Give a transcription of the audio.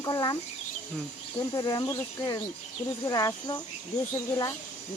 করলাম, ক্যাম্পের অ্যাম্বুলেন্সকে পুলিশ গুলা আসলো, বিএসএফ গুলা।